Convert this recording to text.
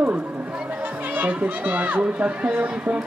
Réception à gauche, après on y.